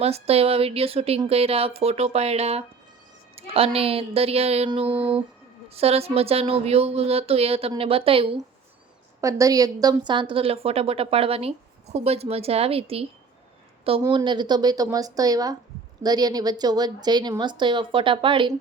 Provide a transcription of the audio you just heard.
મસ્ત એવા video shooting કર્યા, ફોટો પાડ્યા અને દરિયાનું સરસ મજાનું વ્યૂ હતું એ તમને બતાવ્યું. પણ દરિયો એકદમ શાંત હતો એટલે ફોટા બોટા પાડવાની ખૂબ જ મજા આવી હતી. તો હું ને રીતોભાઈ તો મસ્ત એવા દરિયાની વચ્ચોવચ્ચ જઈને મસ્ત એવા ફોટા પાડીને.